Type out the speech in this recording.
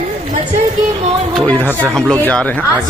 तो इधर से हम लोग जा रहे हैं आगे।